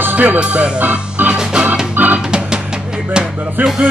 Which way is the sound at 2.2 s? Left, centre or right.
Centre.